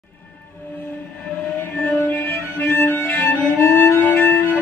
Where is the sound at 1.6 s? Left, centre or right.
Left.